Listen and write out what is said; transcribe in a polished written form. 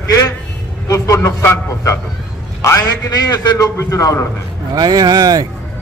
के उसको नुकसान पहुंचा दो। आए हैं कि नहीं ऐसे लोग भी चुनाव लड़ने? आए हैं।